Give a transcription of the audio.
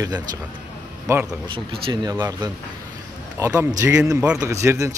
Жерден чыгат баардыгы. Ушул печеньялардын, адам жегендин баардыгы жерден.